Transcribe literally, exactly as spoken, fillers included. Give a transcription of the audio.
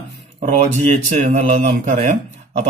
Raw G H എന്നുള്ളത് നമുക്കറിയാം. അപ്പൊ.